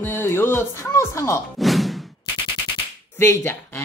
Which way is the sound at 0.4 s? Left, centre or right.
Left.